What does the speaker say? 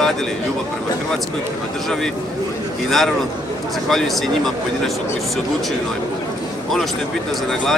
Radili, ljubav prema Hrvatskoj, prema državi i naravno zahvaljujem se i njima pojedinačno koji su se odlučili na ovaj put. Ono što je bitno za naglasiti